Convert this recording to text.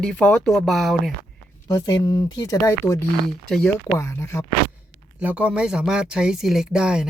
Default ตัว bound เนี่ยเปอร์เซ็นต์ที่จะได้ตัวดีจะเยอะกว่านะครับ แล้วก็ไม่สามารถใช้ select ได้